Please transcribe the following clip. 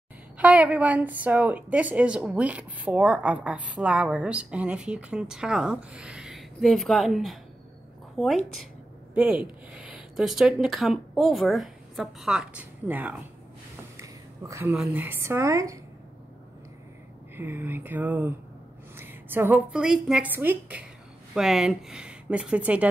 Hi everyone, so this is week 4 of our flowers, and if you can tell, they've gotten quite big. They're starting to come over the pot now. We'll come on this side. Here we go. So hopefully next week when Miss Klutse does